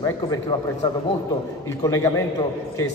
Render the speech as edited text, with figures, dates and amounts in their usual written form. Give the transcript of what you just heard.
Ecco perché ho apprezzato molto il collegamento che è